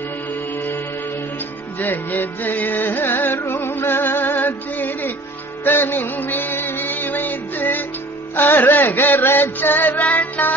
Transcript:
ஜெய ஜெய அருணாதிரி தனின் வைத்து அரகர சரண.